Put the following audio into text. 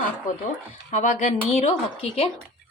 ಹಾಕ್ಬೋದು. ಆವಾಗ ನೀರು ಅಕ್ಕಿಗೆ.